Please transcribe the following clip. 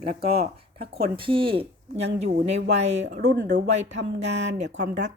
แล้วก็ถ้าคนที่ยังอยู่ในวัยรุ่นหรือวัยทำงานเนี่ยความรัก